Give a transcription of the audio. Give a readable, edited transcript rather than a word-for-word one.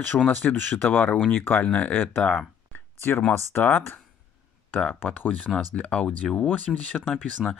Дальше у нас следующий товар уникальный, это термостат. Так, подходит у нас для Audi 80 написано.